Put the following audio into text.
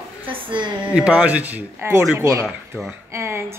这是 120几，过滤过了，对吧？嗯。